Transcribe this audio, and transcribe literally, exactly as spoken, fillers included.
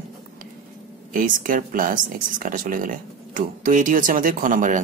A square plus x কাটা চলে গেলে টু। তো এটি হচ্ছে আমাদের খ নাম্বারের।